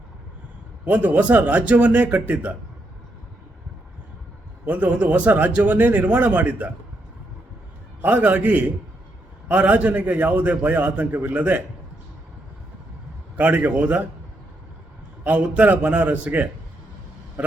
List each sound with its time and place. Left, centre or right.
0.9 s a man's voice: right
4.6 s a man's voice: right
8.0 s a man's voice: right
13.3 s a man's voice: right
15.2 s a man's voice: right